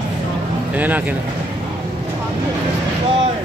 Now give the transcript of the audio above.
هناك هنا.